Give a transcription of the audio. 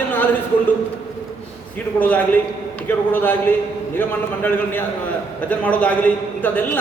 ಆಧರಿಸಿಕೊಂಡು seat ಕೊಡೋದಾಗಲಿ, ticket ಕೊಡೋದಾಗಲಿ, ನಿಗಮ ಮಂಡಳಿಗಳನ್ನ ರಚನೆ ಮಾಡೋದಾಗಲಿ, ಇಂಥದ್ದೆಲ್ಲ.